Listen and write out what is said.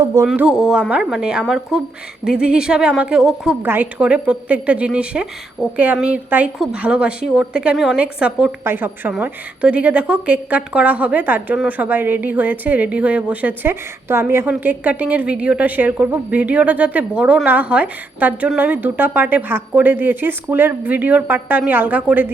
বন্ধু ও আমার, মানে আমার খুব দিদি হিসাবে আমাকে ও খুব গাইড করে প্রত্যেকটা জিনিসে। ওকে আমি তাই খুব ভালোবাসি, ওর থেকে আমি অনেক সাপোর্ট পাই সব সময়। তো এদিকে দেখো কেক কাট করা হবে, তার জন্য সবাই রেডি হয়েছে, রেডি হয়ে বসেছে। তো আমি এখন কেক কাটিংয়ের ভিডিওটা শেয়ার করব। ভিডিওটা যাতে বড় না হয় তার জন্য আমি দুটা পার্টে ভাগ করে দিয়েছি। স্কুলের ভিডিওর পার্টটা আমি আলগা করে।